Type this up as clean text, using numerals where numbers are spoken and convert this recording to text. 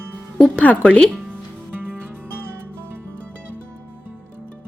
ಉಪ್ಪು ಹಾಕ್ಕೊಳ್ಳಿ.